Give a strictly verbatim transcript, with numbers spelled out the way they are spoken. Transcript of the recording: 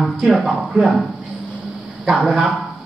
ที่เราต่อเครื่อง กลับเลยครับ